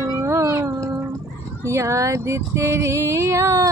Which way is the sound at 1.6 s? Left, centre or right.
Right.